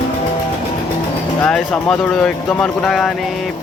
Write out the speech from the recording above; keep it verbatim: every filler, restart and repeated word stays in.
Guys, అమ్మతోడు ఎక్కుదాం అనుకున్నా కానీ.